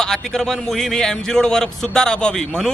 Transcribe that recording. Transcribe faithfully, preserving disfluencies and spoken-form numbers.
अतिक्रमण मोहीम ही M G रोडवर सुद्धा राबवावी म्हणून.